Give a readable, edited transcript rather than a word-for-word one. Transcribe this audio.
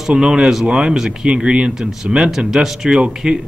Also known as lime, is a key ingredient in cement, industrial